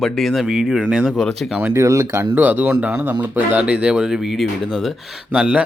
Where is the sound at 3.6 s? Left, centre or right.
Right.